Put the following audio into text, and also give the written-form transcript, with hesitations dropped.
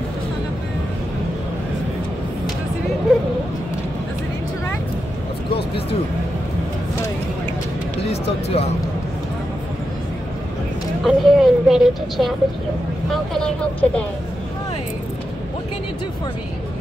Does it interact? Of course, please do. Please talk to her. I'm here and ready to chat with you. How can I help today? Hi. What can you do for me?